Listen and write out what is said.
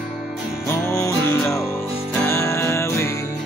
On the lost highway.